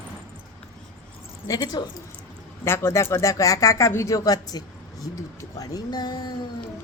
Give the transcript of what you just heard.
দেখেছো? দেখো দেখো দেখো, একা একা ভিডিও করছে। কি দুধ করে না।